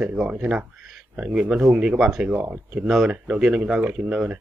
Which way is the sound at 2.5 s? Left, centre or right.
Right.